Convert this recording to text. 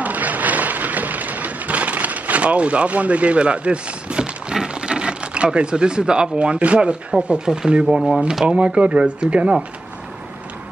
Oh, the other one they gave it like this. Okay, so this is the other one. It's like the proper, proper newborn one. Oh my god, Rez, do we get enough?